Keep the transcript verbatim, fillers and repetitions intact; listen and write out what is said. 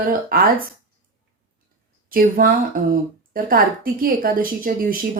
तर आज जेव्हा तर कार्तिकी एकादशीच्या दिवशी.